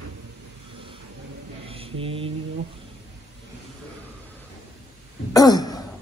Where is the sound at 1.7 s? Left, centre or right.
Centre.